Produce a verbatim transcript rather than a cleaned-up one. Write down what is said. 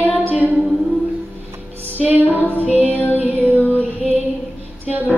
I do, I still feel you here till the